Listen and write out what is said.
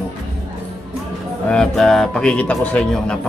At pakikita ko sa inyo ang